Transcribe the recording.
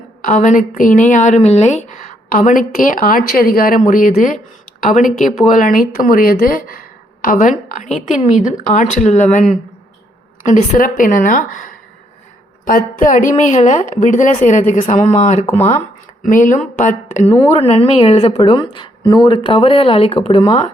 அவனுக்கு இணை யாரும் இல்லை. அவனுக்கே ஆட்சி அதிகாரம் உரியது. அவனுக்கே புகழ் அனைத்தும் உரியது. அவன் அனைத்தின் மீதும் ஆற்றல் உள்ளவன். இந்த சிறப்பு என்னென்னா, 10 அடிமைகளை விடுதலை செய்கிறதுக்கு சமமாக இருக்குமா. மேலும் 100 நன்மை எழுதப்படும், 100 தவறுகள் அழிக்கப்படுமா.